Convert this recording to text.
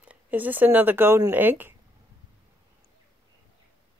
Is this another golden egg?